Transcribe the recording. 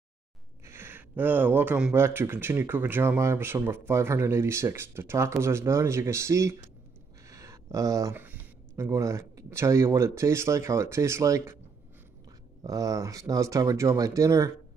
Welcome back to Continue Cooking John Meyer, episode number 586. The tacos is done, as you can see. I'm going to tell you what it tastes like, how it tastes like. Now it's time to enjoy my dinner.